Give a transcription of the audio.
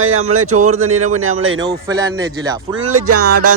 നമ്മള് ചോറ് തന്നതിന് മുന്നേ നമ്മളെ നൗഫൽ ആൻഡ് നെജില ഫുള്ള് ജാടാൻ.